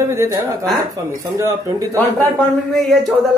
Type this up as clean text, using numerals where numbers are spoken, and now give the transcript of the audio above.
भी देते हैं ना कॉन्ट्रैक्ट फार्मिंग, समझो आप 20,000 कॉन्ट्रैक्ट फार्मिंग में ये 14।